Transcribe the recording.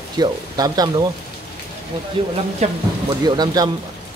Triệu 800 đúng không? 1 triệu 500. 1 triệu 500.